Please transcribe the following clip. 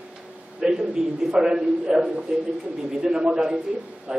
They can be different, it can be within a modality, like